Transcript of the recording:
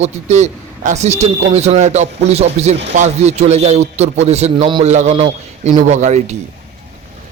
গতিতে assistant commissionerate of police অফিসের পাশ দিয়ে চলে যায় উত্তরপ্রদেশের নম্বর লাগানো ইনোভা গাড়িটি।